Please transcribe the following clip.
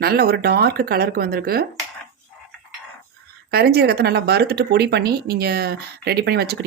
நல்ல ஒரு டார்க் கலருக்கு வந்திருக்கு. கருஞ்சீரகத்தை நல்லா வறுத்துட்டு பொடி பண்ணி நீங்கள் ரெடி பண்ணி வச்சுக்கிட்டீங்க.